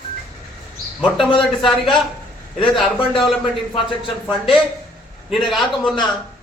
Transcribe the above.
మొట్టమొదటిసారిగా ఏదైతే urban development infrastructure funday నిన్న కాక మొన్న.